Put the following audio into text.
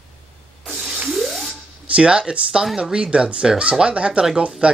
See that? It stunned the Redeads there. So why the heck did I go through that